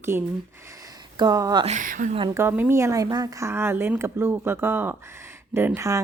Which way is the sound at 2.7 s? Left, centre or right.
Right.